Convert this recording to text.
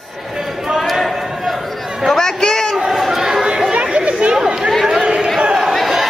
Go back in. Go back in the middle.